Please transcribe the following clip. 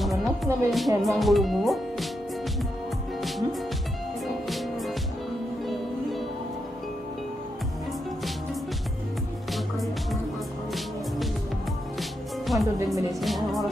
Ano? Sinabi yung hair mo, ang gulo-gulo. Hmm? Makulit man ako ng 1 to 10 minutes. Anong oras?